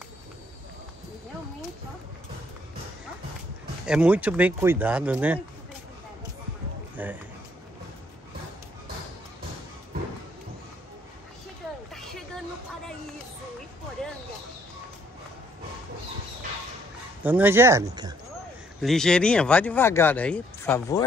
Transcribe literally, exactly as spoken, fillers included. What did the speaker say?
E realmente, ó. Ó. É muito bem cuidado, né? Muito bem cuidado essa mata. É. Tá chegando, tá chegando no paraíso, Iporanga. Dona Angélica, ligeirinha, vai devagar aí, por favor.